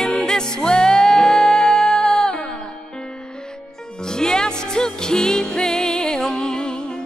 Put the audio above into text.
In this world, just to keep him.